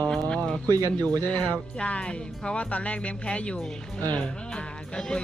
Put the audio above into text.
คุยกันอยู่ใช่ไหมครับ ใช่ เพราะว่าตอนแรกเลี้ยงแพะอยู่ เออ ก็คุย